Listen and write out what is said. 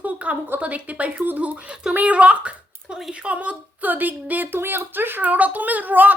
কামুকতা দেখতে পাই শুধু। তুমি রক, তুমি সমস্ত দিক দিয়ে তুমি হচ্ছে সেরা, তুমি রক।